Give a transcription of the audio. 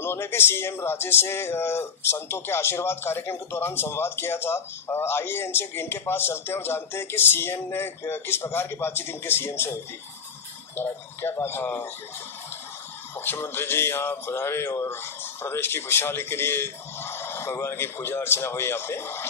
उन्होंने भी सीएम राजे से संतों के आशीर्वाद कार्यक्रम के दौरान संवाद किया था। आइए इनके पास चलते हैं और जानते हैं कि सीएम ने किस प्रकार की बातचीत इनके सीएम से हुई थी। क्या बात है? मुख्यमंत्री जी यहाँ पधारे और प्रदेश की खुशहाली के लिए भगवान की पूजा अर्चना हुई यहाँ पे।